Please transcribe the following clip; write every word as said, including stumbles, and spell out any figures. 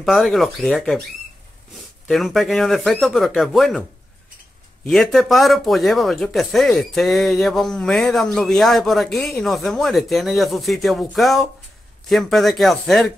Padre que los cría, que tiene un pequeño defecto, pero que es bueno. Y este paro, pues lleva, yo qué sé, este lleva un mes dando viajes por aquí y no se muere. Tiene ya su sitio buscado, siempre de que hacer.